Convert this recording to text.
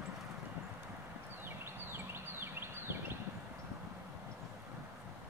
(no speech)